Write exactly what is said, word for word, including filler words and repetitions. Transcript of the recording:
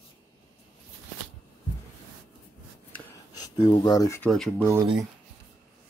Still got its stretchability.